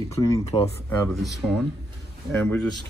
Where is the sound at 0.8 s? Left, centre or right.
Centre.